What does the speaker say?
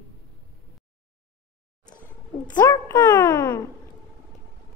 Joker.